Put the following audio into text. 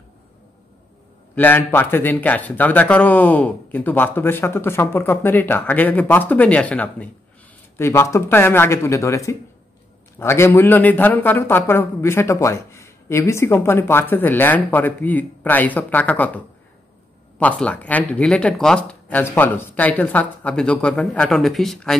Land purchase in cash, জাবেদা করো, কিন্তু বাস্তবের সাথে তো সম্পর্ক আপনার এটা আগে আগে বাস্তবে নিয়ে আসেন আপনি। তো এই বাস্তবটাই আমি আগে তুলে ধরেছি। আগে মূল্য নির্ধারণ করবে, তারপরে বিষয়টা পরে। ABC company purchase a land for a price of টাকা কত? 5 lakh and related cost as follows. Title search আপনি যোগ করবেন, অ্যাটর্নি ফিস, আইন।